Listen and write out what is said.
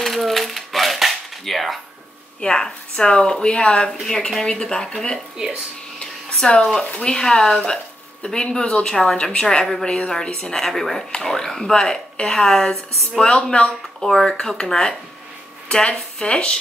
But yeah. Yeah, so we have, here, can I read the back of it? Yes. So we have the BeanBoozled Challenge. I'm sure everybody has already seen it everywhere. Oh yeah. But it has spoiled milk or coconut, dead fish.